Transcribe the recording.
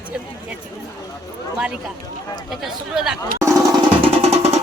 याची मालिका त्याच्यात सगळं दाखवलं.